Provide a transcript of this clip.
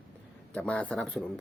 จะมาสนับสนุน